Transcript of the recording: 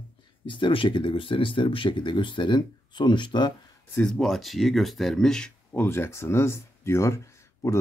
İster o şekilde gösterin, ister bu şekilde gösterin. Sonuçta siz bu açıyı göstermiş olacaksınız diyor. Burada.